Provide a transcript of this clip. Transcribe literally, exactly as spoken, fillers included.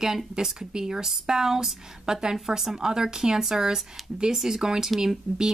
This could be your spouse, but then for some other Cancers, this is going to be, be